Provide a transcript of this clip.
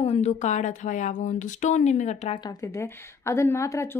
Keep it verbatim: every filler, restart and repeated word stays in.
ಒಂದು ಕಾರ್ಡ್ ಅಥವಾ ಯಾವ ಒಂದು ಸ್ಟೋನ್ ನಿಮಗೆ ಅಟ್ರಾಕ್ಟ್ ಆಗ್ತಿದೆ ಅದನ್ನು ಮಾತ್ರ.